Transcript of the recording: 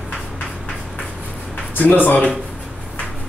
Chinnasamy.